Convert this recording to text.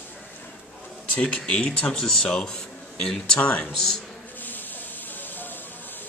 Take A times itself in times.